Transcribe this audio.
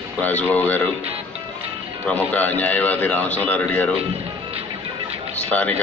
రాజుబాబు గారు, ప్రముఖ న్యాయవాది రామచంద్రారెడ్డి గారు, స్థానిక.